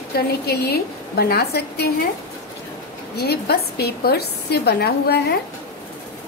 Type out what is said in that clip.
करने के लिए बना सकते हैं। ये बस पेपर्स से बना हुआ है।